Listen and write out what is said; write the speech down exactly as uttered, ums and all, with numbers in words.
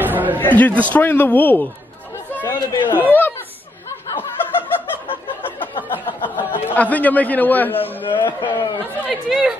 You're destroying the wall. What? I think you're making it worse. That's what I do.